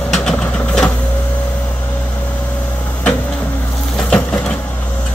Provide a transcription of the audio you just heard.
(no speech)